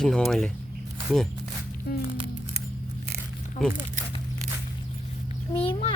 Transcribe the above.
น้อยเลย เนี่ย มีมาก